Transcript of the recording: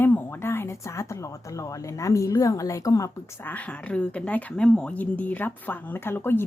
หมอได้นะจ๊ะตลอดตลอดเลยนะ มีเรื่องอะไรก็มาปรึกษาหารือกันได้ค่ะแม่หมอยินดีรับฟังนะคะแล้วก็ยิน